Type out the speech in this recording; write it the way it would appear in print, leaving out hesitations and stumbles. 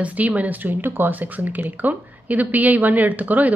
D minus 2 into cos எக்ஸ்ன்னு கிடைக்கும். இது PI1 எடுத்துக்கிறோம். இது.